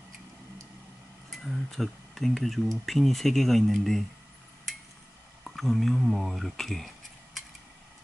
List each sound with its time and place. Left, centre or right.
1.3 s speech: centre
5.4 s a sound: centre
6.0 s speech: centre